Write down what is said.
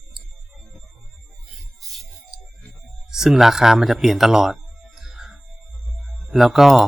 ซึ่งราคามันจะเปลี่ยนตลอด แล้วก็